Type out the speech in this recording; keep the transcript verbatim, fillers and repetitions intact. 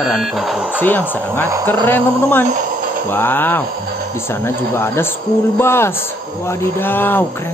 Kendaraan konstruksi yang sangat keren teman-teman. Wow, di sana juga ada school bus. Wadidaw, keren.